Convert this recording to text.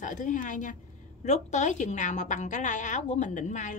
Sợi thứ hai nha. Rút tới chừng nào mà bằng cái lai áo của mình định may.